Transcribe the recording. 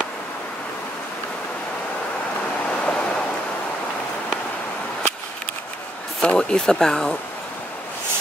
So it's about